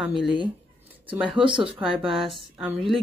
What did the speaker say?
Family. To my host subscribers, I'm really